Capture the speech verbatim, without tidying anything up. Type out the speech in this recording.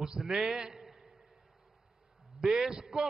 उसने देश को।